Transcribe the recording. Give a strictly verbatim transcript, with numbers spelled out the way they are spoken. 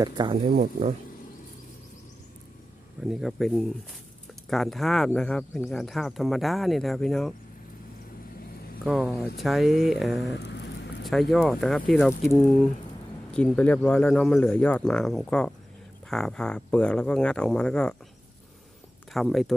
จัดการให้หมดเนาะ อันนี้ก็เป็นการทาบนะครับเป็นการทาบธรรมดานี่แหละพี่น้อง ก็ใช้ ใช้ยอดนะครับที่เรากิน กินไปเรียบร้อยแล้วเนาะมันเหลือยอดมาผมก็ ผ่าผ่าเปลือกแล้วก็งัดออกมาแล้วก็ ทำไอ้ตัว